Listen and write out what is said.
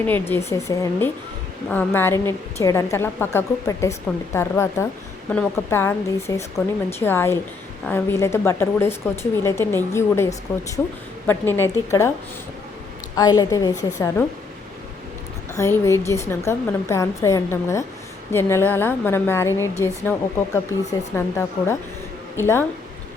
Marinate చేసేసేయండి. Marinate చేయడానికి అలా పక్కకు పెట్టేసుకోండి. తర్వాత మనం ఒక ప్యాన్ తీసేసుకొని మంచిగా ఆయిల్, వీలైతే బటర్ కూడా వేసుకోవచ్చు, వీలైతే నెయ్యి కూడా వేసుకోవచ్చు. బట్ నేనైతే ఇక్కడ ఆయిల్ అయితే వేసేసాను. ఆయిల్ వేడి చేసినాక మనం ప్యాన్ ఫ్రై అంటాం కదా జనరల్గా, అలా మనం మ్యారినేట్ చేసిన ఒక్కొక్క పీసెస్ని అంతా కూడా ఇలా.